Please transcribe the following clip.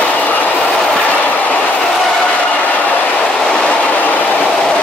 (no speech)